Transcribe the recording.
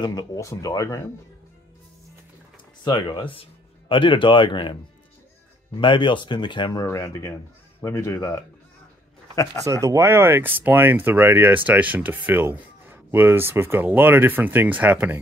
Them the awesome diagram. So guys, I did a diagram. Maybe I'll spin the camera around again. Let me do that. So the way I explained the radio station to Phil was we've got a lot of different things happening.